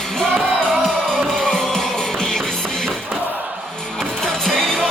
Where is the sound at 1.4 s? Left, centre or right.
Centre.